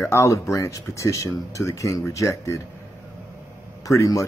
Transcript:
Olive branch petition to the king rejected, pretty much.